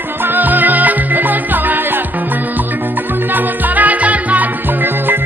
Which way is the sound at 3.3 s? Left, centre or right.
Right.